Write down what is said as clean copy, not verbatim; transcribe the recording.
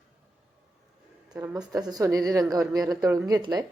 चला, मस्त असं सोनेरी रंगावर मी याला तळून घेतलं आहे.